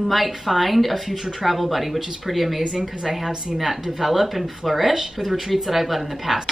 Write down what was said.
Might find a future travel buddy, which is pretty amazing because I have seen that develop and flourish with retreats that I've led in the past.